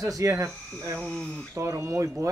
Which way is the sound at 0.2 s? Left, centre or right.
Right.